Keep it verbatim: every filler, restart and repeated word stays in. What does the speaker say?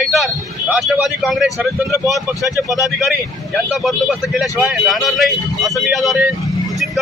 नाहीतर राष्ट्रवादी काँग्रेस शरदचंद्र पवार पक्षाचे पदाधिकारी यांचा बंदोबस्त केल्याशिवाय राहणार नाही, असं मी याद्वारे सूचित.